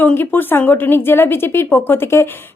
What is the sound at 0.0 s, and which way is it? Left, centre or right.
A woman's voice, left.